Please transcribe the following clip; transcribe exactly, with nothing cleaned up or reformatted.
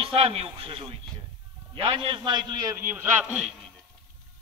Sami ukrzyżujcie. Ja nie znajduję w nim żadnej winy.